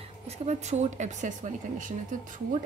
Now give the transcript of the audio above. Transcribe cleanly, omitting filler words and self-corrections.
उसके बाद throat abscess वाली कंडीशन है। तो थ्रोट